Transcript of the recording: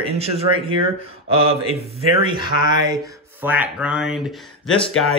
Inches right here of a very high flat grind. This guy